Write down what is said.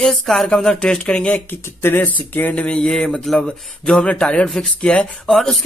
इस कार का मतलब टेस्ट करेंगे कि कितने सेकेंड में ये मतलब जो हमने टारगेट फिक्स किया है और उसके।